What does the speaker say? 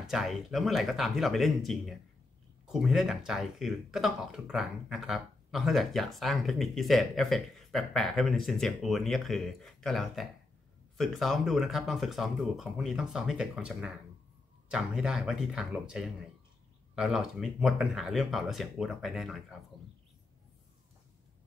ใจ แล้วเมื่อไหร่ก็ตามที่เราไปเล่นจริงๆเนี่ย คุมให้ได้ดั่งใจคือก็ต้องออกทุกครั้งนะครับ นอกจากอยากสร้างเทคนิคพิเศษเอฟเฟกต์แปลกๆให้มันเป็นเสียงอูดนี่ก็คือก็แล้วแต่ ฝึกซ้อมดูนะครับลองฝึกซ้อมดูของพวกนี้ต้องซ้อมให้เกิดความชำนาญ จำให้ได้ว่าทิศทางลมใช้ยังไง แล้วเราจะไม่หมดปัญหาเรื่องเป่าแล้วเสียงอูดออกไปแน่นอนครับผม